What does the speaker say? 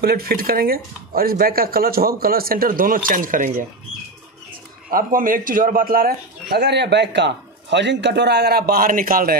Plate fit करेंगे और इस बाइक का clutch hob, clutch centre दोनों चेंज करेंगे। आपको हम एक चीज़ और बतला रहे हैं, अगर यह बाइक का हाउसिंग कटोरा अगर आप बाहर निकाल रहे